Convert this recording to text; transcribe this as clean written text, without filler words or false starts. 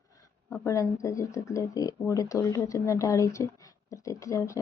वाफाळल्यानंतर जे त्यातले ते वडे तळले होते ना डाळीचे, तर ते त्याच्यावर.